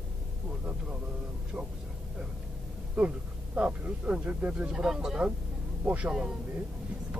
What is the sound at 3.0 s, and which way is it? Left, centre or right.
Speech, centre.